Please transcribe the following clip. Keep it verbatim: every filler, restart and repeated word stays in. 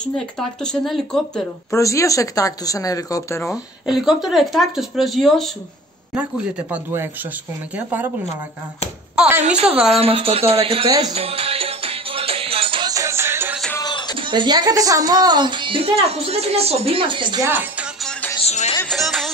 Είναι εκτάκτως ένα ελικόπτερο. Προσγείωσε εκτάκτως ένα ελικόπτερο. Ελικόπτερο εκτάκτως, προσγειώσου. Να ακούγεται παντού έξω, ας πούμε, και είναι πάρα πολύ μαλακά. Α, εμείς το βάλαμε αυτό τώρα και παίζει. Παιδιά, κάντε χαμό! Μπείτε να ακούσετε την εκπομπή μας, παιδιά.